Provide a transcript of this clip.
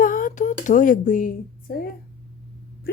Багато, то якби це.